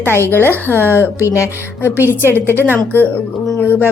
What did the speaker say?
തൈകൾ പിന്നെ പിരിച്ചെടുത്തിട്ട് നമുക്ക്.